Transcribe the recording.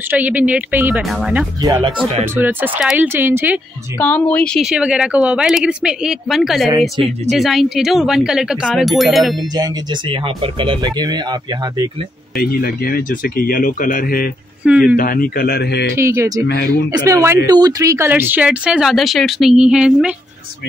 दूसरा ये भी नेट पे ही बना हुआ है ना, ये अलग स्टाइल, खूबसूरत सा स्टाइल चेंज है, काम वही शीशे वगैरह का हुआ हुआ है, लेकिन इसमें एक वन कलर है, इसमें डिजाइन चेंज है और वन कलर का काम है, गोल्डन मिल जाएंगे। जैसे यहाँ पर कलर लगे हुए हैं, आप यहाँ देख लें, यही लगे हुए हैं, जैसे कि येलो कलर है, ये धानी कलर है, ठीक है जी, मैरून। इसमें 1 2 3 कलर शेड्स हैं, ज्यादा शेड्स नहीं है इसमें।